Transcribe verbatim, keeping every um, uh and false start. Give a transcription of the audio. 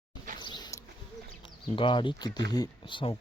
गाडी कितीही साव.